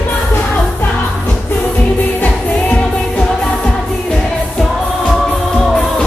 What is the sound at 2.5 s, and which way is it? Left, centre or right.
Music of asia, left.